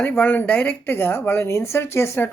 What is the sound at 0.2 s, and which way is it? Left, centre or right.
A woman's voice, left.